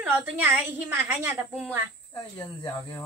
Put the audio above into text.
Lorz duqv nyaanh, ih hiuv maaih haaix nyaanh daaih bun muoz.